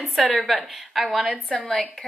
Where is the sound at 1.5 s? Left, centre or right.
Left.